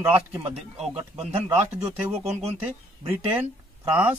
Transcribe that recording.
राष्ट्र के मध्य। और गठबंधन राष्ट्र जो थे वो कौन कौन थे? Britain, France.